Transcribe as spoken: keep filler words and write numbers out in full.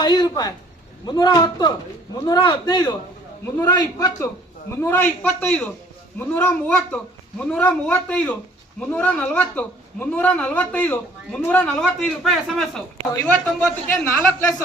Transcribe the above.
ಐದು ರೂಪಾಯಿ, ಮುನ್ನೂರ ಹತ್ತು, ಮುನ್ನೂರ ಹದಿನೈದು, ಮುನ್ನೂರ ಇಪ್ಪತ್ತು, ಮುನ್ನೂರ ಇಪ್ಪತ್ತೈದು, ಮುನ್ನೂರ ಮೂವತ್ತು, ಮುನ್ನೂರ ಮೂವತ್ತೈದು, ಮುನ್ನೂರ ನಲವತ್ತು, ಮುನ್ನೂರ ನಲವತ್ತೈದು, ಮುನ್ನೂರ ನಲವತ್ತೈದು ರೂಪಾಯಿ S M S. ಐವತ್ತೊಂಬತ್ತಕ್ಕೆ ನಾಲ್ಕು ಪ್ಲಸ್.